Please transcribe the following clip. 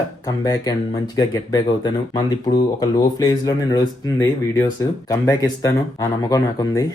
Come back and మంచిగా get back అవుతాను. మనది ఇప్పుడు ఒక లో ఫ్లేజ్ లోనే నడుస్తుంది videos. Come back ఇస్తాను, ఆ నమ్మకం నాకుంది.